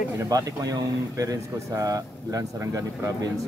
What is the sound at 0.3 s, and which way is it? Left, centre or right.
Speech, right.